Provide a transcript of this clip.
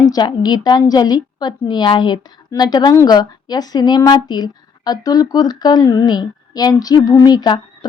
यांच्या गीतांजली पत्नी आहेत. नटरंग या सिनेमातील अतुल कुलकर्णी यांची भूमिका.